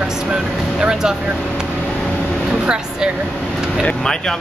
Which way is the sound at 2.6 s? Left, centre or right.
Centre.